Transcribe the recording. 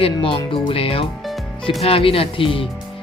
รียนมองดูแล้ว 15 วินาที